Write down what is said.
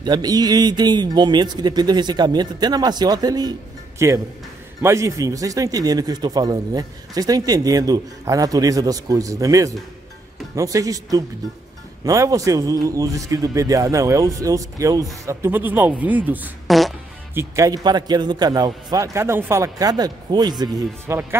E tem momentos que depende do ressecamento, até na maciota ele quebra. Mas enfim, vocês estão entendendo o que eu estou falando, né? Vocês estão entendendo a natureza das coisas, não é mesmo? Não seja estúpido. Não é você, os inscritos do BDA, não. É a turma dos malvindos que cai de paraquedas no canal. Cada um fala cada coisa, guerreiros. Fala cada